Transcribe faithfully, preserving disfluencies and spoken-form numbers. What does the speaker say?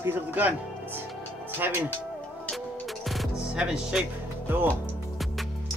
Piece of the gun. It's, it's having it's having shape though.